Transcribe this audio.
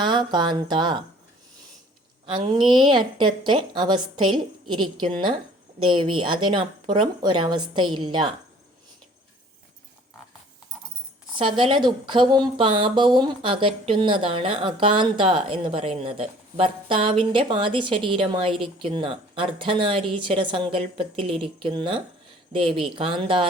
കാന്ത, അങ്ങേയറ്റത്തെ അവസ്ഥയിൽ ഇരിക്കുന്ന ദേവി, അതിനപ്പുറം ഒരവസ്ഥയില്ല. സകല ദുഃഖവും പാപവും അകറ്റുന്നതാണ് അകാന്ത എന്ന് പറയുന്നത്. ഭർത്താവിന്റെ പാതിശരീരമായിരിക്കുന്ന അർദ്ധനാരീശ്വര സങ്കല്പത്തിലിരിക്കുന്ന ദേവി കാന്താ.